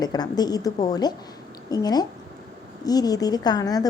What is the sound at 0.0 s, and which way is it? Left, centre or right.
A woman's voice, centre.